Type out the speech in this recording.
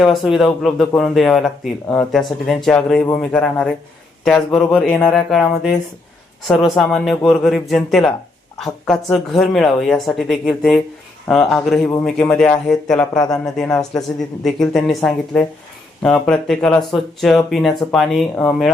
सेवा सुविधा उपलब्ध करून द्याव्या लागतील, त्यासाठी त्यांची आग्रही भूमिका राहणार आहे. त्याचबरोबर येणाऱ्या काळामध्ये सर्वसामान्य गोरगरीब जनतेला हक्काचं घर मिळावं यासाठी देखील ते आग्रही भूमिकेमध्ये आहेत, त्याला प्राधान्य देणार असल्याचं देखील त्यांनी सांगितले. प्रत्येकाला स्वच्छ पिण्याचं पाणी मिळावं.